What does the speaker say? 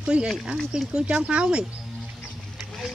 អង្គុយអីអង្គុយចង់ហៅមិញ។